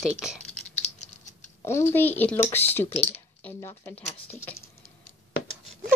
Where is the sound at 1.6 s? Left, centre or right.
Centre.